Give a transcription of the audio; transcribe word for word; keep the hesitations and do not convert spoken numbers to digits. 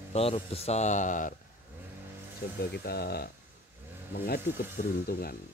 Terbesar. Coba kita mengadu keberuntungan.